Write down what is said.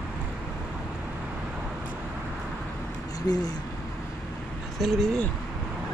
El video. Hacer el video.